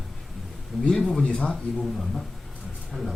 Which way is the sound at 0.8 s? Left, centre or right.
Centre.